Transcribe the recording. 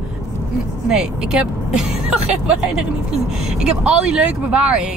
Nee, ik heb nog heel weinig niet gezien. Ik heb al die leuke bewaar ik.